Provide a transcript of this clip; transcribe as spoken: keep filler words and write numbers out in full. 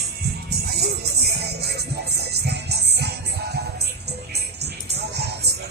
You can say there's no such thing as Santa.